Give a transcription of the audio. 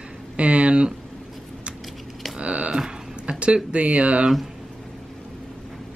And I took the